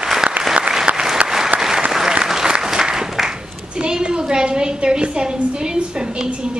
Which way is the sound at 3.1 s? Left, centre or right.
Centre.